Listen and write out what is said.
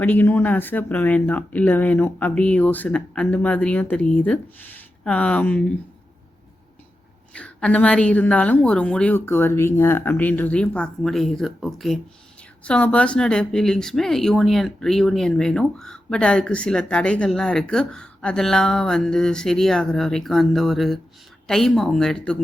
படிக்கணும்னு ஆசை, அப்புறம் வேண்டாம், இல்லை வேணும் அப்படி யோசனை, அந்த மாதிரியும் தெரியுது. அந்த மாதிரி இருந்தாலும் ஒரு முடிவுக்கு வருவீங்க அப்படின்றதையும் பார்க்க முடியுது. ஓகே, ஸோ அவங்க பர்சனோடைய ஃபீலிங்ஸுமே யூனியன் ரீயூனியன் வேணும். பட் அதுக்கு சில தடைகள்லாம் இருக்குது. அதெல்லாம் வந்து சரியாகிற வரைக்கும் அந்த ஒரு டைம் அவங்க எடுத்துக்கணும்.